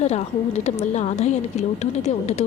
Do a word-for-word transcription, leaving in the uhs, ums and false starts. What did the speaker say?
రాహు ఉండటం వల్ల ఆదాయానికి లోటు అనేది ఉండదు.